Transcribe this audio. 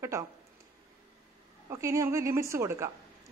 കേട്ടോ. ഓക്കെ, ഇനി നമുക്ക് ലിമിറ്റ്സ് കൊടുക്കാം.